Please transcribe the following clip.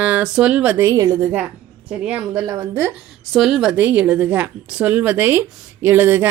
சொல்வதை எழுதுக. சரியா? முதல்ல வந்து சொல்வதை எழுதுக. சொல்வதை எழுதுக.